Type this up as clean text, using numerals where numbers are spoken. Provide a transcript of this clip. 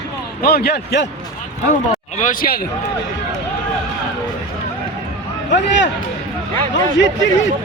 Tamam gel gel. Tamam abi. Abi hoş geldin. Hadi. Tamam Yiğit gir Yiğit.